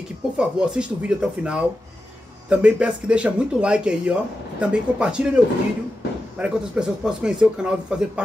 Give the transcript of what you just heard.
Que por favor assista o vídeo até o final. Também peço que deixe muito like aí, ó. Também compartilhe meu vídeo para que outras pessoas possam conhecer o canal e fazer parte.